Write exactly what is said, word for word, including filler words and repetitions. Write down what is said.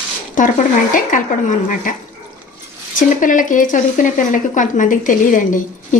తరపడం అంటే కలపడం అనమాట. చిన్నపిల్లలకి, చదువుకునే పిల్లలకి కొంతమందికి తెలియదండి.